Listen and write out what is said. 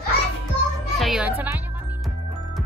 So, yun. Samahan niyo kami.